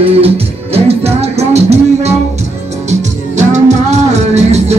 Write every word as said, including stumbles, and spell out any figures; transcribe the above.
Estar contigo, el amanecer.